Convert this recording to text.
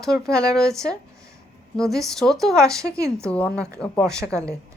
পাথর ফেলা রয়েছে। নদীর স্রোতও আসে কিন্তু অনেক বর্ষাকালে।